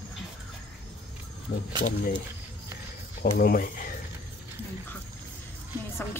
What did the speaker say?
เบิ่งความใหญ่ของหน่อไม้ ใหญ่คัก ใหญ่ส่ำแ